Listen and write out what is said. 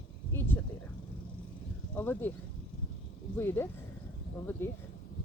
І 4. Вдих, видих, вдих.